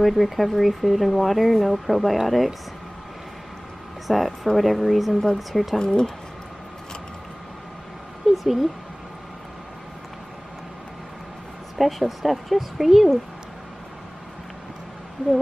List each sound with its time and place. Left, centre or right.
0.0 s speech: centre
4.1 s speech: centre
5.8 s speech: left
8.2 s a sound: centre
11.8 s speech: centre